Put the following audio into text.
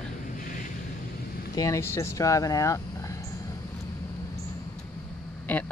Danny's just driving out. And